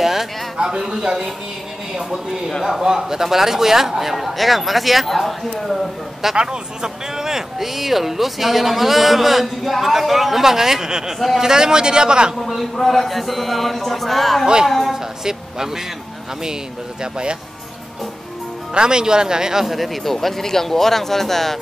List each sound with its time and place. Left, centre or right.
0.0 s a sound: centre
0.6 s a man's voice: right
2.6 s speech: centre
6.3 s a man's voice: right
12.4 s speech: centre
15.2 s speech: centre
17.0 s speech: right
18.7 s a man's voice: right
19.6 s speech: centre